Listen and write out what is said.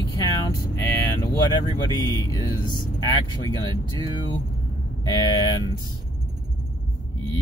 Count and what everybody is actually gonna do, and.